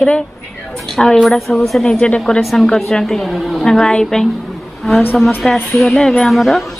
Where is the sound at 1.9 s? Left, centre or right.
Centre.